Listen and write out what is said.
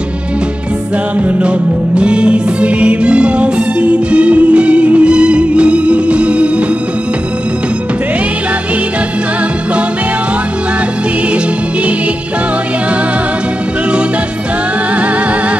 Sa mnom u mislima si ti. Tela mi da znam kome odlaziš ili kao ja lutaš sam.